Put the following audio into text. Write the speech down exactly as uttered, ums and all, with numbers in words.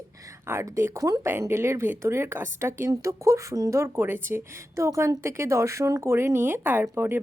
আর দেখুন প্যান্ডেলের ভেতরের কাজটা কিন্তু খুব সুন্দর করেছে। তো ওখান থেকে দর্শন করে নিয়ে তারপরে।